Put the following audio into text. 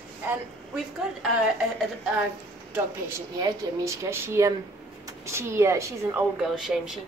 We've got a dog patient here, Mishka. She's an old girl, shame. She